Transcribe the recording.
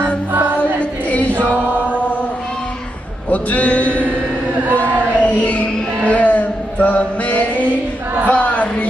Fallet är jag och du är himlen för mig varje.